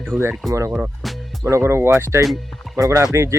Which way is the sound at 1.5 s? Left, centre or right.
Right.